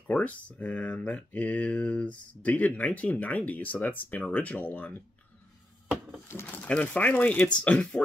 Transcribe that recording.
Course, and that is dated 1990, so that's an original one. And then finally, it's unfortunately